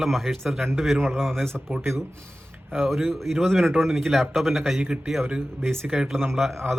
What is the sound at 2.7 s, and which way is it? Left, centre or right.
Speech, centre.